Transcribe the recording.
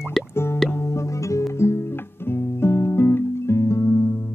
(no speech)